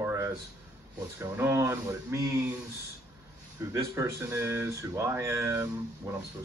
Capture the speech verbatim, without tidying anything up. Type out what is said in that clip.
As what's going on, what it means, who this person is, who I am, what I'm supposed